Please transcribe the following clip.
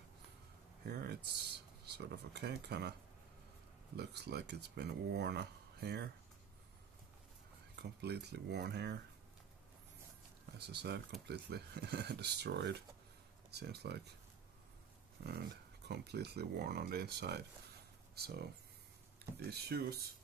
Here it's sort of okay, kind of looks like it's been worn here, completely worn here. As I said, completely destroyed, it seems like, and completely worn on the inside. So these shoes.